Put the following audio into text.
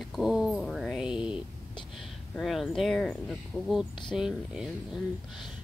Go right around there, the gold thing, and then.